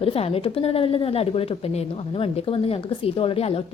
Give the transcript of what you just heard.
ഒരു family trip എന്നുള്ള ലെവലിൽ നല്ല അടിപൊളി ട്രിപ്പ് തന്നെയായിരുന്നു. അങ്ങനെ വണ്ടിയൊക്കെ വന്ന് ഞങ്ങൾക്ക് seat already allot.